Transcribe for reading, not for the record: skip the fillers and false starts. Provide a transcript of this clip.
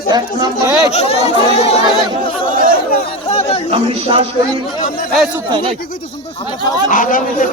এক নম্বর শর্ত তারা পালন করতে পারেনি। আমি বিশ্বাস করি আগামীতে।